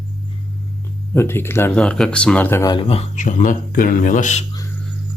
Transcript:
Ötekiler de arka kısımlarda galiba. Şu anda görünmüyorlar.